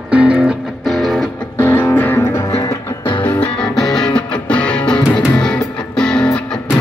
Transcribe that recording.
(no speech)